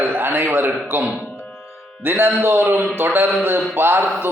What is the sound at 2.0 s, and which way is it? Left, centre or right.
A man's voice, right.